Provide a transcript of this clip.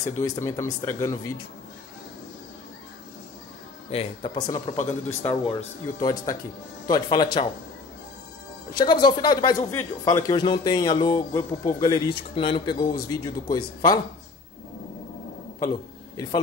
C2 também tá me estragando o vídeo. É, tá passando a propaganda do Star Wars. E o Todd tá aqui. Todd, fala tchau. Chegamos ao final de mais um vídeo. Fala que hoje não tem alô pro povo galerístico, que nós não pegou os vídeos do coisa. Fala. Falou. Ele falou.